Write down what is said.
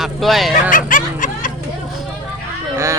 ากด้วยนะ